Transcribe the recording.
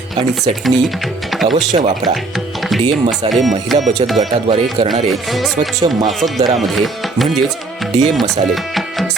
आणि चटणी अवश्य वापरा. DM मसाले महिला बचत गटाद्वारे करणारे स्वच्छ माफक दरामध्ये, म्हणजेच DM मसाले.